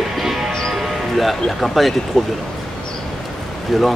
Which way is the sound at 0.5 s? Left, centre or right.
Centre.